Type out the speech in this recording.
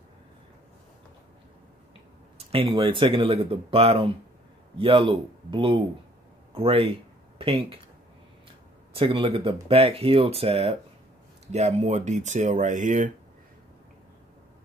Anyway, taking a look at the bottom, yellow, blue, gray, pink. Taking a look at the back heel tab, got more detail right here.